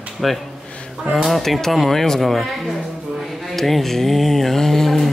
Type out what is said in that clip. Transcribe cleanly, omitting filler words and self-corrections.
Daí. Ah, tem tamanhos, galera. Entendi. Ah.